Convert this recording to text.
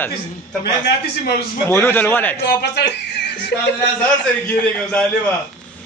مولود الولد. ظالمه.